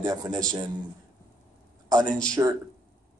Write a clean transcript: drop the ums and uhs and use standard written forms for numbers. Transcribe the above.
Definition, uninsured.